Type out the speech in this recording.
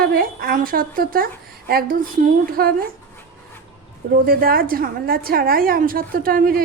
হবে আমসত্ত্বটা একদম স্মুথ হবে। রোদে দেওয়ার ঝামেলা ছাড়াই আমসত্ত্বটা আমি।